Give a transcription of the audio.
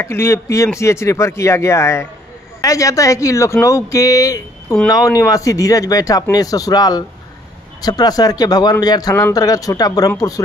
के लिए PMCH refer किया गया है। बताया जाता है कि लखनऊ के उन्नाव निवासी धीरज बैठा अपने ससुराल छपरा शहर के भगवान बाजार थाना अंतर्गत छोटा ब्रह्मपुर।